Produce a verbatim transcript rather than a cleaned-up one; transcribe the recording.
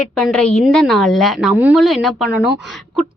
பண்ணுற இந்த நாளில் நம்மளும் என்ன பண்ணணும்? குட்டி.